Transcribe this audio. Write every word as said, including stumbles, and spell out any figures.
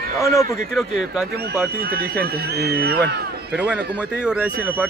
No, no, porque creo que planteamos un partido inteligente y bueno, pero bueno, como te digo recién, los partidos